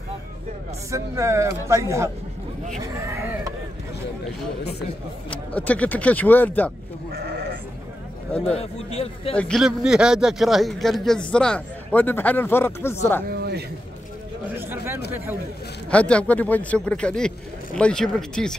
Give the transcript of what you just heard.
السن مطيحه. انت قلت لك اش والده؟ أنا قلبني هذاك راه قال لي الزرع وأنا بحال الفرق في الزرع. جوج خرفان وكتحول. هذا هو اللي بغيت نسولك عليه، الله يجيب لك التيسير.